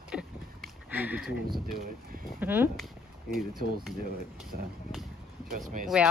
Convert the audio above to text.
You need the tools to do it. You need the tools to do it. So trust me. Well.